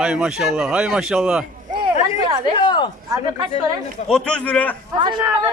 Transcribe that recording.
Hay maşallah, hay maşallah. Kaç para abi? Abi kaç para? 30 lira.